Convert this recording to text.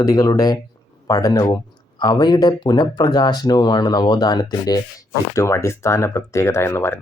കൃതികളുടെ പഠനവും അവയുടെ പുനഃപ്രകാശനവുമാണ് നവോത്ഥാനത്തിന്റെ ഏറ്റവും അടിസ്ഥാന പ്രത്യേകത എന്ന് പറയുന്നത്.